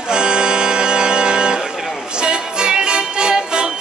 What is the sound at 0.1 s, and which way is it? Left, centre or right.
Music, right.